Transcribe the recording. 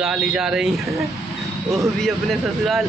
ससुराल ही जा रही हैं, वो भी अपने ससुराल।